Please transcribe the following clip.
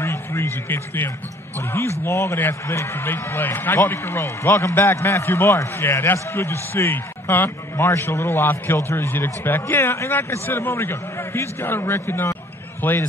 Threes against them, but he's long and athletic to make plays. Nice pick and roll. Welcome back, Matthew Marsh. Yeah, that's good to see. Huh? Marsh a little off kilter, as you'd expect. Yeah, and like I said a moment ago, he's got to recognize. Played.